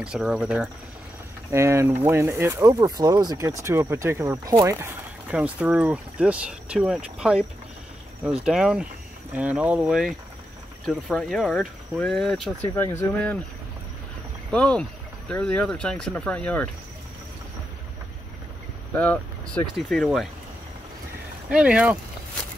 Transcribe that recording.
That are over there. And when it overflows, it gets to a particular point, comes through this 2-inch pipe, goes down and all the way to the front yard, which, let's see if I can zoom in. Boom! There are the other tanks in the front yard. About 60 feet away. Anyhow,